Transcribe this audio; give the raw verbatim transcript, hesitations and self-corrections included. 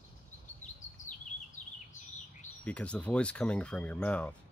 Because the voice coming from your mouth